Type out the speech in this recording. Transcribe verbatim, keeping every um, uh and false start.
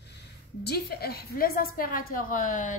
تجي في les aspirateurs.